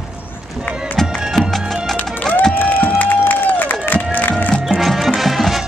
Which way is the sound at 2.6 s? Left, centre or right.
Left.